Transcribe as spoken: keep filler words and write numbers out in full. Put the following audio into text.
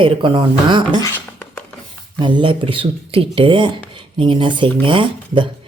இருக்கணும்னா நல்லா இப்படி சுற்றிட்டு நீங்கள் என்ன செய்யுங்க, இந்த.